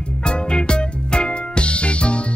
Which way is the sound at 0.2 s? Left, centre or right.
Left.